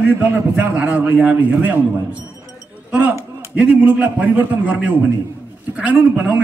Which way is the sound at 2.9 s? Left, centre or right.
Centre.